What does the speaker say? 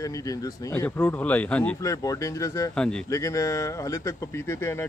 Any dangerous نہیں ہے۔ اچھا، فروٹ فلائی، ہاں جی۔ فروٹ فلائی بہت ڈینجرس ہے۔ لیکن ہلے تک پپیتے تے اینا۔